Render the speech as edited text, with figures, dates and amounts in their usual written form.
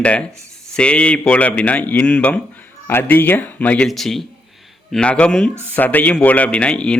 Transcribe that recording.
சேயை போல அப்படின்னா இன்பம், அதிக மகிழ்ச்சி. நகமும் சதையும் போல அப்படின்னா.